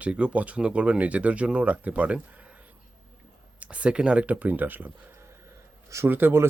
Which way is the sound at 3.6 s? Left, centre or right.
Right.